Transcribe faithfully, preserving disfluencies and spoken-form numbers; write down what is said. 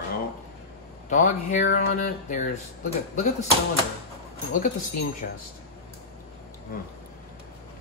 Dog hair on it. There's look at look at the cylinder. Look at the steam chest. Hmm.